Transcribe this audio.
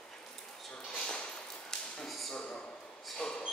Circle. Circle. Circle.